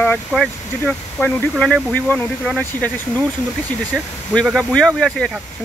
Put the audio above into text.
কয় যিটো কয় নদী কলনে বহিব, নদী কলনে চিট আছে, সুন্দৰ সুন্দৰকৈ চিট আছে, বহিব বহিয়া বহিয়া চেয়ে থাক।